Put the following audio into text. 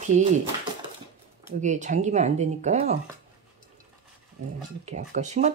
잎이 여기 잠기면 안 되니까요. 이렇게 아까 심었.